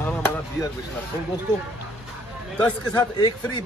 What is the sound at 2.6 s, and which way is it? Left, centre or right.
Speech, centre.